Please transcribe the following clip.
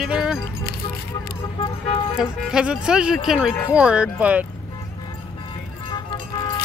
Either. Because it says you can record, but.